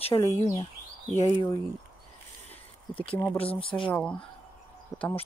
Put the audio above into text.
Начале июня я ее и таким образом сажала, потому что